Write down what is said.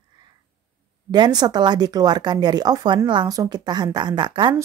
Dan setelah dikeluarkan dari oven, langsung kita hentak-hentakkan.